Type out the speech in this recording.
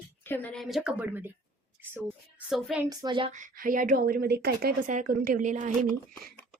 ठेवणार आहे माझ्या कबर्डमध्ये. So so friends, माझ्या या ड्रॉवरमध्ये काय काय पसारा करून ठेवलेला आहे मी.